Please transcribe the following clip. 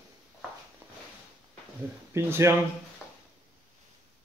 冰箱。